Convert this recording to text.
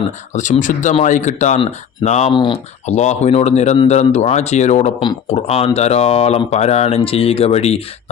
അത് സംശുദ്ധമായി കിട്ടാൻ നാം അള്ളാഹുവിനോട് നിരന്തരം ദുആ ചെയ്യലോടൊപ്പം ഖുർആൻ ധാരാളം പാരായണം ചെയ്യുക വഴി.